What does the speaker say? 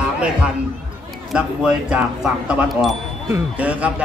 ไม่ทัน นักมวยจากฝั่งตะวันออก เจอครับ